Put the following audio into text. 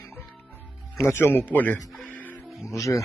На цьому полі вже.